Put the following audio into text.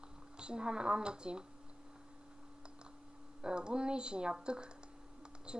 Şimdi hemen anlatayım. Bunu ne için yaptık? Şimdi